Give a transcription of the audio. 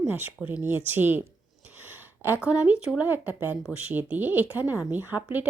Mash করে নিয়েছি। এখন আমি চুলায় একটা প্যান বসিয়ে দিয়ে এখানে আমি হাফ লিটার।